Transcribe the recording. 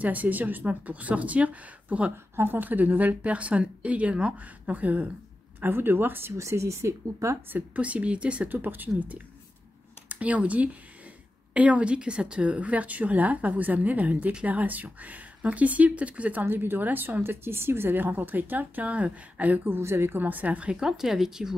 À saisir justement pour sortir, pour rencontrer de nouvelles personnes également. Donc, à vous de voir si vous saisissez ou pas cette possibilité, cette opportunité. Et on vous dit que cette ouverture-là va vous amener vers une déclaration. Donc ici, peut-être que vous êtes en début de relation, peut-être qu'ici, vous avez rencontré quelqu'un que vous avez commencé à fréquenter, avec qui vous